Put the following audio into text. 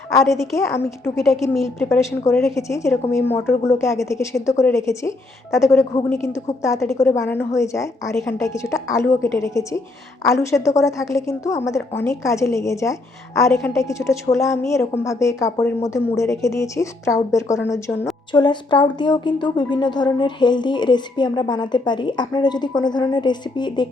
আর এদিকে আমি টুকিটাকি মিল প্রিপারেশন করে রেখেছি, যেরকম এই মটরগুলোকে আগে থেকে সেদ্ধ করে রেখেছি, তাতে করে ঘুগনি কিন্তু খুব তাড়াতাড়ি করে বানানো হয়ে যায়। আর এখানটায় কিছুটা আলুও কেটে রেখেছি। আলু সেদ্ধ করা থাকলে কিন্তু আমাদের অনেক কাজে লেগে যায়। আর এখানটায় কিছুটা ছোলা আমি এরকমভাবে কাপড়ের মধ্যে মুড়ে রেখে দিয়েছি স্প্রাউট বের করানোর জন্য। ছোলার স্প্রাউট দিয়েও কিন্তু বিভিন্ন ধরনের হেলদি রেসিপি আমরা বানাতে পারি। আপনারা যদি কোনো ধরনের রেসিপি